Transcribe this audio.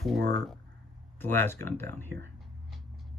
For the lasgun down here.